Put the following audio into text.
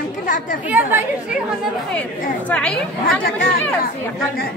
كلها بتاخذ. يلا يجيهم الخير. صحيح؟ أنا مش عارفه.